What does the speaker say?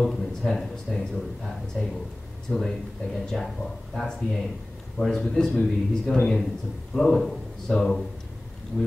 Intent of staying at the table till they get jackpot. That's the aim. Whereas with this movie, he's going in to blow it all. So we